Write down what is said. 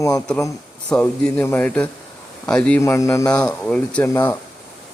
മാത്രം സൗജന്യമായിട്ട് അരി, മണ്ണെണ്ണ, വെളിച്ചെണ്ണ.